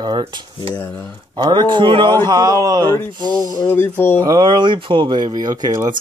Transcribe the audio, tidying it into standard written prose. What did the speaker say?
Art. Yeah, no. Articuno Holo. Early pull, early pull. Early pull, baby. Okay, let's